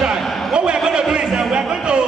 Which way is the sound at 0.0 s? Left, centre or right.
Right.